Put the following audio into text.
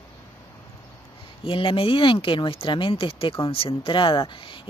Y en la medida en que nuestra mente esté concentrada